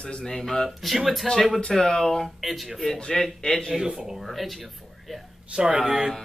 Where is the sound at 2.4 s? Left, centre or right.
Centre.